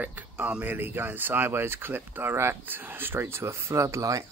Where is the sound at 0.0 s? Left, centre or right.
Right.